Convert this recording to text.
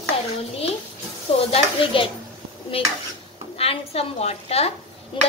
Thoroughly so that we get mix and some water. In the